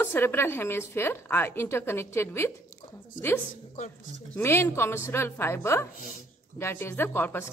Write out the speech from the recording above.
Cerebral hemisphere are interconnected with this main commissural fiber, that is the corpus.